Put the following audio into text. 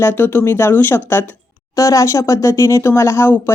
तो तुम्ही जाळू शकतात. तर अशा पद्धतीने तुम्हाला हा उपाय.